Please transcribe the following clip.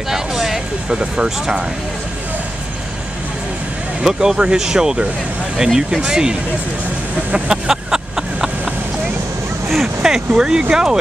Lighthouse for the first time. Look over his shoulder and you can see. Hey, where are you going?